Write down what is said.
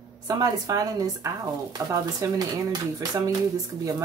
Somebody's finding this out about this feminine energy. For some of you, this could be a